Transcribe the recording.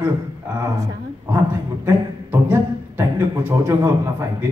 Được hoàn thành một cách tốt nhất, tránh được một số trường hợp là phải.